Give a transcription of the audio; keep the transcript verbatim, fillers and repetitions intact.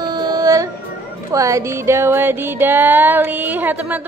Wadidaw, wadidaw, lihat teman-teman.